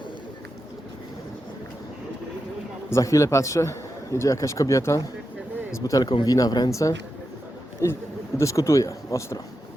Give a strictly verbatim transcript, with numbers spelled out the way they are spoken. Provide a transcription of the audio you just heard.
Za chwilę patrzę, idzie jakaś kobieta z butelką wina w ręce i dyskutuje ostro.